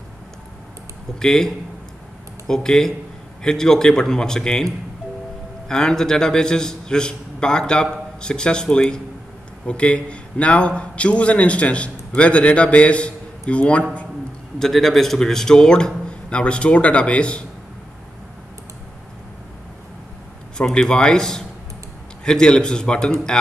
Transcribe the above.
Okay, okay, hit the OK button once again, and the database is backed up successfully. Okay, now choose an instance where the database you want the database to be restored. Now restore database from device, hit the ellipsis button.